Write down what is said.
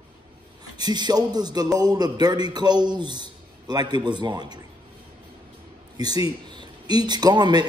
She shoulders the load of dirty clothes like it was laundry. You see, each garment